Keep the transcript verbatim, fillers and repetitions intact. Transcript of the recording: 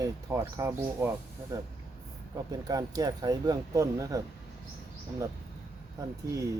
ถอดคาบูออกนะครับ ก็เป็นการแก้ไขเบื้องต้นนะครับ สำหรับ ท่านที่